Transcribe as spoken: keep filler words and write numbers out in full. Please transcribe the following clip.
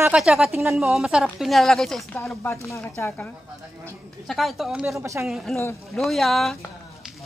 Mga katsaka, tingnan mo, oh, masarap ito nilalagay sa isda alugbati mga katsaka. Tsaka ito, oh, meron pa siyang ano, luya.